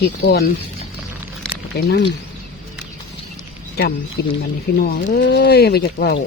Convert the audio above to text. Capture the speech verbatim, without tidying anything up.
พริกอ่อน ไปนั่ง จำกินมันนี่พี่น้องเอ้ยไปจากเว้า